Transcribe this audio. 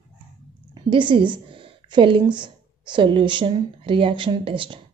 This is Fehling's solution reaction test.